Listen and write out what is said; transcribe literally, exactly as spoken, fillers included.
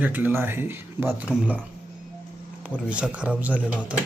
भेटलेला आहे बाथरूमला, पूर्वीचा खराब झालेला होता.